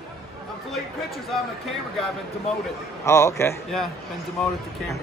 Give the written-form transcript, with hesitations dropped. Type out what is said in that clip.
I'm deleting pictures. I'm a camera guy. I've been demoted. Oh, okay. Yeah, been demoted to camera.